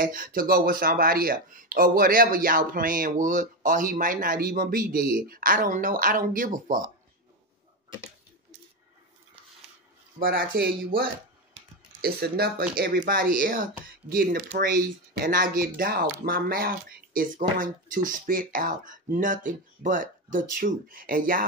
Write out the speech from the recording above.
to go with somebody else. Or whatever y'all plan was, or he might not even be dead. I don't know. I don't give a fuck. But I tell you what, it's enough of everybody else getting the praise and I get dogged. My mouth is going to spit out nothing but the truth. And y'all